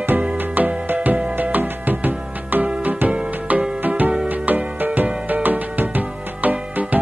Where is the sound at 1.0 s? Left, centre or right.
Right.